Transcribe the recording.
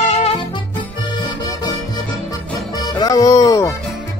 ¡Bravo!